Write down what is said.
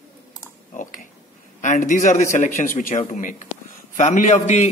Okay, and these are the selections which you have to make. Family of the